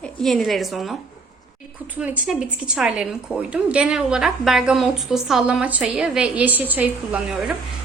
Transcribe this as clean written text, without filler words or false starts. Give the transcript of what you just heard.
Yenileriz onu. Bir kutunun içine bitki çaylarımı koydum. Genel olarak bergamotlu sallama çayı ve yeşil çayı kullanıyorum.